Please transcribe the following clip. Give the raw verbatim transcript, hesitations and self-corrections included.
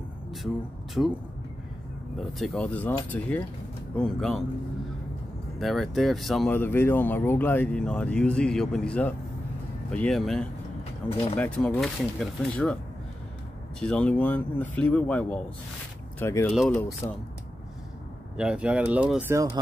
Two, two. That'll take all this off to here. Boom, gone. That right there, if you saw my other video on my Road Glide, you know how to use these. You open these up. But yeah, man, I'm going back to my Road King. Gotta finish her up. She's the only one in the fleet with white walls. Till I get a Lolo or something. Yeah, if y'all got a Lolo to sell,